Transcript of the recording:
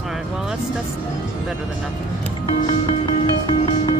Alright, well that's better than nothing.